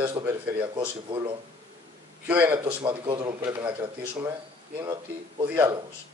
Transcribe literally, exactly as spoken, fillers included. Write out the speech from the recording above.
Των Περιφερειακών Συμβούλων, ποιο είναι το σημαντικότερο που πρέπει να κρατήσουμε, είναι ότι ο διάλογος.